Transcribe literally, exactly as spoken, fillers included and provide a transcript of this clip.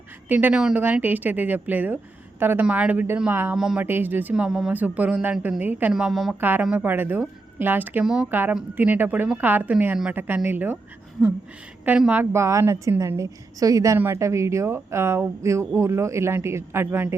తింటూనే ఉండు కానీ టేస్ట్ అయితే చెప్పలేదు. తర్వాత మా ఆడబిడ్డను మా అమ్మమ్మ టేస్ట్ చూసి మా అమ్మమ్మ సూపర్ ఉంది అంటుంది. కానీ మా అమ్మమ్మ కారమే పడదు. లాస్ట్కేమో కారం తినేటప్పుడేమో కారుతున్నాయి అనమాట కన్నీళ్ళు. కానీ మాకు బాగా నచ్చిందండి. సో ఇదనమాట వీడియో. ఊర్లో ఇలాంటి అడ్వాంటేజ్.